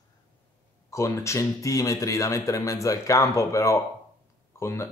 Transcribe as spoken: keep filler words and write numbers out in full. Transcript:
con centimetri da mettere in mezzo al campo, però con